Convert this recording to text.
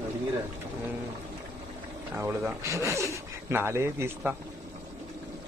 அப்படிங்கிற. அவ்வளோதான், நாலே பீஸ் தான்.